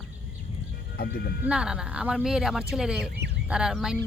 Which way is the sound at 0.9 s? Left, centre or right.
Left.